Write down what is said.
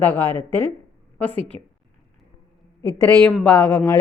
അന്ധകാരത്തിൽ വസിക്കും. ഇത്രയും ഭാഗങ്ങൾ.